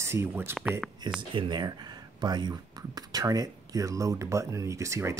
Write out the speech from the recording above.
See which bit is in there. By you turn it, you load the button, and you can see right